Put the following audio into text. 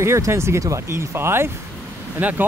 Here it tends to get to about 85, and that golf